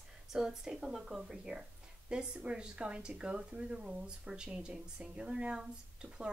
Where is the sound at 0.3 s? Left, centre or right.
Centre.